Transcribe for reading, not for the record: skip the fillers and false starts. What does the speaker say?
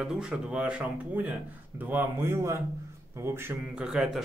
Душа, два шампуня, два мыла. В общем, какая-то